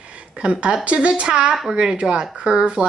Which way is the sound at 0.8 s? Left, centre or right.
Right.